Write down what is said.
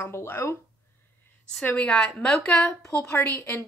Down below. So we got Mocha, Pool Party, and